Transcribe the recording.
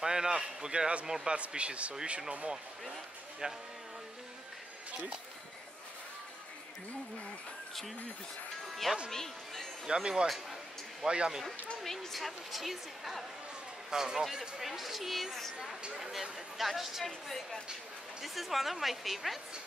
Funny enough, Bulgaria has more bat species, so you should know more. Really? Yeah. Oh, look. Cheese? Ooh, cheese. Yummy. What? Yummy why? Why yummy? Look how many type of cheese they have. I don't know. We do the French cheese and then the Dutch cheese. This is one of my favorites.